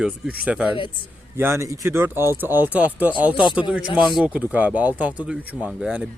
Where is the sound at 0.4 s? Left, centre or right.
Centre.